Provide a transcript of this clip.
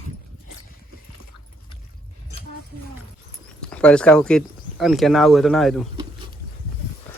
પરેશ કાકુ કે અન કે ના આવું હોય તો ના આવે તું.